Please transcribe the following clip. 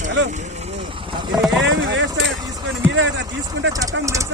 Hello, ఇది ఏమి waste అయ్యా తీసుకొని మీరే తీసుకుంటే చట్టం తెలుసా?